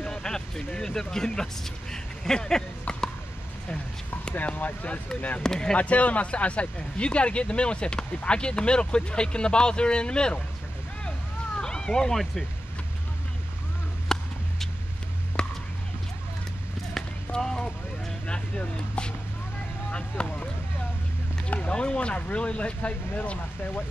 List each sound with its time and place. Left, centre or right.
0.0 s speech: centre
4.4 s speech: left
5.4 s speech: centre
5.8 s speech: left
11.1 s a sound: centre
14.1 s a sound: centre
15.4 s whispering: centre
17.3 s a sound: centre
19.9 s speech: left
21.5 s speech: left